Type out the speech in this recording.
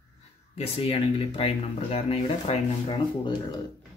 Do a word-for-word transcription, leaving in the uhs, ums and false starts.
Guess ചെയ്യുകയാണെങ്കിൽ prime number, കാരണം ഇവിടെ പ്രൈം നമ്പറാണ് കൂടുതലുള്ളത്.